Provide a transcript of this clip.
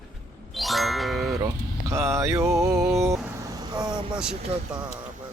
먹으러 가요. 아, 맛있겠다.